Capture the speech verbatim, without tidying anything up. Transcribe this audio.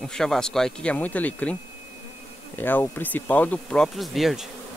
Um chavascói aqui que é muito alecrim. É o principal do própolis verde.